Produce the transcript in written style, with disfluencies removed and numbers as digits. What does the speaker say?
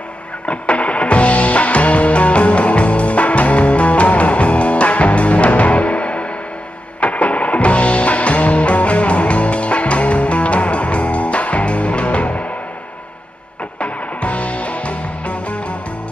(no speech)